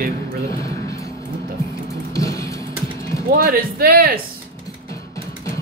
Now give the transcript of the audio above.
What the fuck is this? What is this?